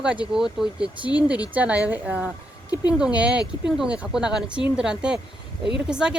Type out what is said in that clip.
가지고 또 이제 지인들 있잖아요. 키핑동에 갖고 나가는 지인들한테 이렇게 싸게.